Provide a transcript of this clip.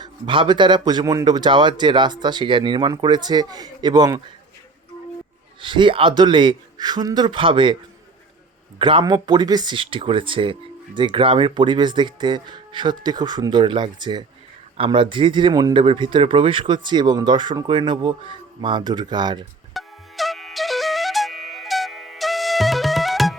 ভাবে তারা পুজো মণ্ডপ যাওয়ার যে রাস্তা সেটা নির্মাণ করেছে এবং সেই আদলে সুন্দরভাবে গ্রাম্য পরিবেশ সৃষ্টি করেছে, যে গ্রামের পরিবেশ দেখতে সত্যি খুব সুন্দর লাগছে। আমরা ধীরে ধীরে মণ্ডপের ভিতরে প্রবেশ করছি এবং দর্শন করে নেব মা দুর্গার।